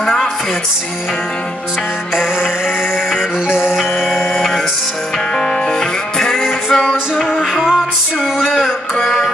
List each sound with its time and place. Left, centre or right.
0.0 s music: centre
3.4 s music: centre
5.4 s music: centre
7.2 s music: centre
8.4 s a sound: centre
9.0 s music: centre